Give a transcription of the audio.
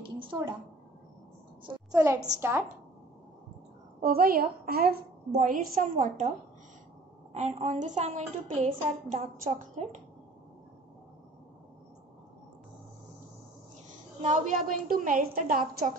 Baking soda. So let's start. Over here I have boiled some water, and on this I am going to place our dark chocolate. Now we are going to melt the dark chocolate.